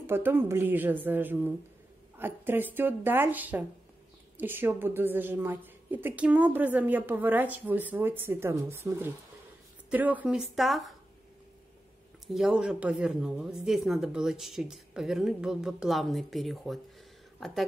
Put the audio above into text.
Потом ближе зажму. Отрастет дальше, еще буду зажимать. И таким образом я поворачиваю свой цветонос. Смотрите, в трех местах я уже повернула. Вот здесь надо было чуть-чуть повернуть, был бы плавный переход. А так